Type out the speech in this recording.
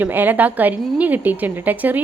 ഇല ദാ കരിഞ്ഞ് കിട്ടിയിട്ടുണ്ട് കേട്ടോ. ചെറിയ.